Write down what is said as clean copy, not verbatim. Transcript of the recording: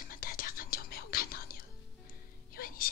么大家很久没有看到你了？因为你现。